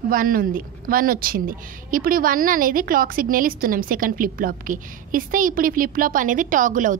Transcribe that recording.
1 ఉంది, 1 వచ్చింది. ఇప్పుడు ఈ 1 అనేది క్లాక్ సిగ్నల్ ఇస్తున్నాం సెకండ్ ఫ్లిప్ ఫ్లాప్కి. ఇస్తే ఇప్పుడు ఈ ఫ్లిప్ ఫ్లాప్ అనేది టాగుల్ అవుతుంది.